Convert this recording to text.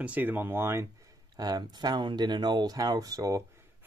See them online, found in an old house or